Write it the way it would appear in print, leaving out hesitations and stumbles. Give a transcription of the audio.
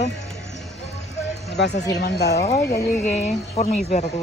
Vas así el mandado. Oh, ya llegué por mis verduras.